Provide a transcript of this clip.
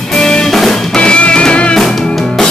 (no speech)